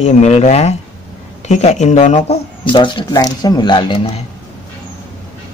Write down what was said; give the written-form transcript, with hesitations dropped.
ये मिल रहा है, ठीक है। इन दोनों को डॉटेड लाइन से मिला लेना है।